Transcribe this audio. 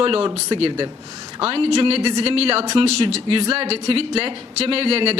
Ordusu girdi. Aynı cümle dizilimiyle atılmış yüzlerce tweetle cemevlerine.